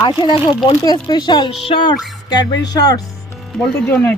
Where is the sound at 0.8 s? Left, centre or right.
Left.